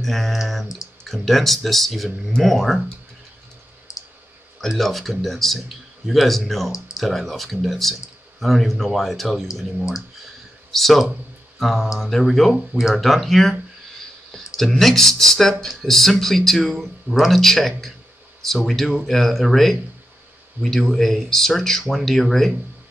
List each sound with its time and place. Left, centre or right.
0.0 s speech: centre
3.9 s clicking: left
4.6 s speech: centre
10.7 s speech: centre